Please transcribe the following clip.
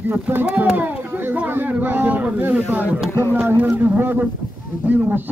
Give thanks to everybody for coming out here in this weather and dealing with.